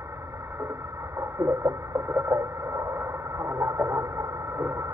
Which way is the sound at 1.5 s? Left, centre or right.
Right.